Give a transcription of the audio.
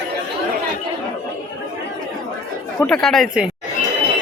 कुठं काढायचे?